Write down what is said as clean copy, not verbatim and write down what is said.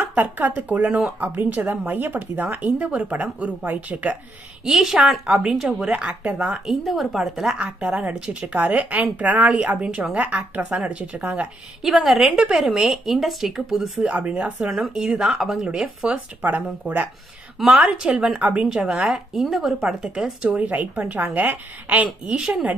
தற்காத்து கொள்ளணும் அப்படின்றத மையப்படுத்தி தான் இந்த ஒரு படம் உருவாயிட்டு இருக்கு. ஈஷான் அப்படின்ற ஒரு ஆக்டர் தான் இந்த ஒரு படத்துல ஆக்டரா நடிச்சிட்டு இருக்காரு. அண்ட் பிரணாலி அப்படின்றவங்க ஆக்ட்ரஸா நடிச்சிட்டு இருக்காங்க. இவங்க ரெண்டு பேருமே இண்டஸ்ட்ரிக்கு புதுசு அப்படின்னு தான் சொல்லணும். இதுதான் அவங்களுடைய ஃபர்ஸ்ட் படமும் கூட. மாரிச்செல்வன் அப்படின்றவங்க இந்த ஒரு படத்துக்கு ஸ்டோரி ரைட் பண்றாங்க. அண்ட் ஈஷான்.